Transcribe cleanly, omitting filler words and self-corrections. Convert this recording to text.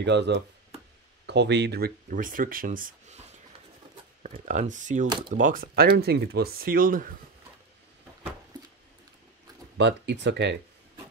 Because of COVID restrictions. I unsealed the box. I don't think it was sealed, but it's okay.